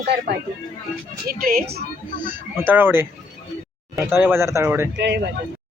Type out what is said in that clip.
शंकरपाटी. इथलेच. तळवडे, तळे बाजार, तळवडे. तळे बाजार.